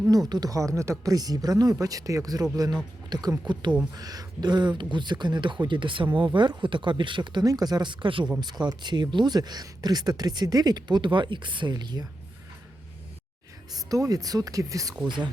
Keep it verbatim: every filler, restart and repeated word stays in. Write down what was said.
Ну, тут гарно так призібрано, і бачите, як зроблено таким кутом. Е, Гудзики не доходять до самого верху, така більш як тоненька. Зараз скажу вам склад цієї блузи. триста тридцять дев'ять по два ікс ель є. сто відсотків віскоза.